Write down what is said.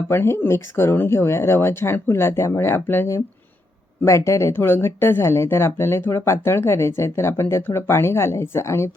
आपण हे मिक्स करून घेऊया. रवा छान फुलला, त्यामुळे आपलं जे बॅटर आहे थोडं घट्ट झालं आहे, तर आपल्याला थोडं पातळ करायचं आहे, तर आपण त्यात थोडं पाणी घालायचं आणि.